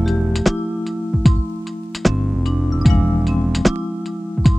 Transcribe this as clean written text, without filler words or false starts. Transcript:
(no speech)